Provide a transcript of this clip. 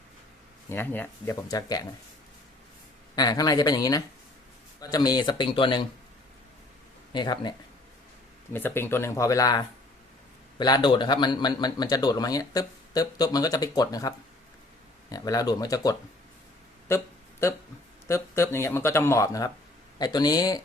นี่นะนี่นะเดี๋ยวผมจะแกะนะ ข้างในจะเป็นอย่างนี้นะ ก็จะมีสปริงตัวหนึ่ง นี่ครับเนี่ย มีสปริงตัวหนึ่งพอเวลาโดดนะครับ มันจะโดดลงมาอย่างเงี้ยตึ๊บตึ๊บตึ๊บมันก็จะไปกดนะครับ เนี่ยเวลาโดดมันจะกด ตึ๊บตึ๊บตึ๊บตึ๊บอย่างเงี้ยมันก็จะหมอบนะครับไอ้ตัวนี้